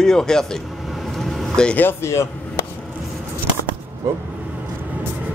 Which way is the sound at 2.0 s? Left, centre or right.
Left.